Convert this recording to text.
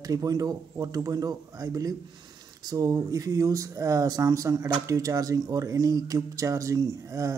3.0 or 2.0, I believe. So if you use Samsung adaptive charging or any quick charging